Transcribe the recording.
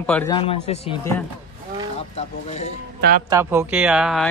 परजान में से सीधे ताप ताप हो गए। ताप ताप होके।